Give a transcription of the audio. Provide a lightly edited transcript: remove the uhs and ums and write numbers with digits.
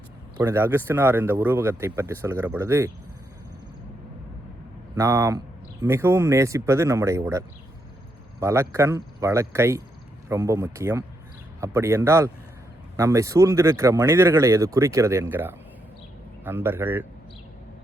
புனித அகஸ்தினார் இந்த உருவகத்தை பற்றி சொல்கிற பொழுது, நாம் மிகவும் நேசிப்பது நம்முடைய உடல். வலக்கண் வலக்கை ரொம்ப முக்கியம். அப்படி என்றால் நம்மை சூழ்ந்திருக்கிற மனிதர்களை எது குறிக்கிறது என்கிறார். நண்பர்கள்,